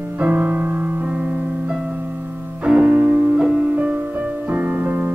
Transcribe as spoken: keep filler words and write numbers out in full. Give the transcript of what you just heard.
(no speech)